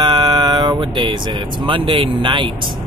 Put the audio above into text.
What day is it? It's Monday night.